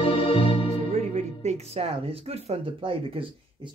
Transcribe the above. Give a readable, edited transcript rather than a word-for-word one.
It's a really, really big sound. It's good fun to play because it's